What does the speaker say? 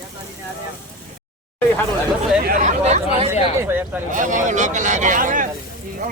241.